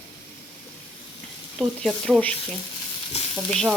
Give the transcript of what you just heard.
Тут я трошки обжарю.